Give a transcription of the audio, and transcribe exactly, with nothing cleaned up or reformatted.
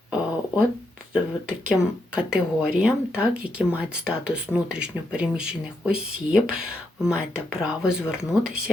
От таким категоріям, так, які мають статус внутрішньо переміщених осіб, ви маєте право звернутися.